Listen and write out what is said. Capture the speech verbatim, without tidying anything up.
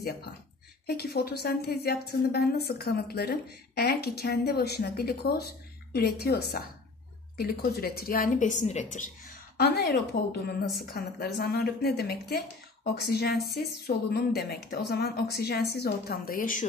Yapan. Peki fotosentez yaptığını ben nasıl kanıtlarım? Eğer ki kendi başına glikoz üretiyorsa, glikoz üretir yani besin üretir. Anaerop olduğunu nasıl kanıtlarız? Anaerop ne demekti? Oksijensiz solunum demekti. O zaman oksijensiz ortamda yaşıyor.